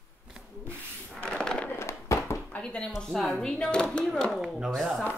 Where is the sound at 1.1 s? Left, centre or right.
Centre.